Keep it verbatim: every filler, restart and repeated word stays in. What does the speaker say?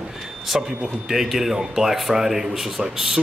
Some people who did get it on Black Friday, which was like super.